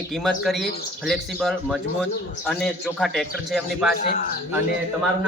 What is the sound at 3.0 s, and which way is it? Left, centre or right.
Speech, centre.